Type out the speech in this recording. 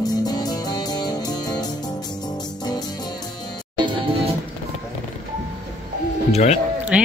Enjoy it? I